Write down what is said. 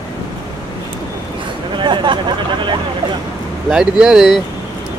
Light दिया रे।